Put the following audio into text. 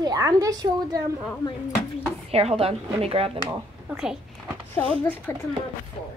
I'm gonna show them all my movies. Here, hold on. Let me grab them all. Okay, so let's put them on the floor.